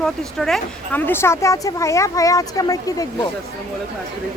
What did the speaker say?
Cloth স্টোরে। আমাদের সাথে আছে ভাইয়া। ভাইয়া, আজকে আমরা কি দেখবো? আসসালামু আলাইকুম। আজকে।